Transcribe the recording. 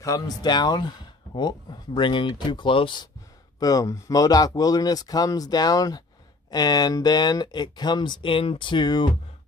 Comes down, oh, bringing you too close. Boom. Modoc Wilderness comes down, and then it comes into